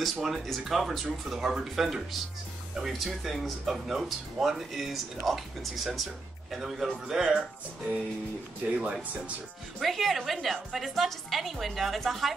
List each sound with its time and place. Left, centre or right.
0.0 s speech: centre
8.6 s speech: right
9.8 s speech: centre